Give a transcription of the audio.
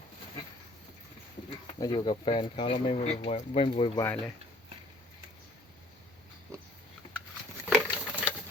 มาอยู่กับแฟนเขาแล้วไม่โวยวายไม่โวยวายเลย